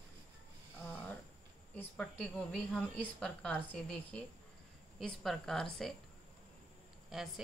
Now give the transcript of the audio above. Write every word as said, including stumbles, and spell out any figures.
और इस पट्टी को भी हम इस प्रकार से देखिए, इस प्रकार से ऐसे।